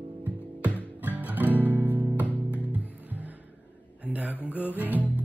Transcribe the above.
Handa kong gawin.